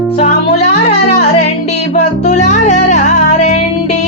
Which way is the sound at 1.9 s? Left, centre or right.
Left.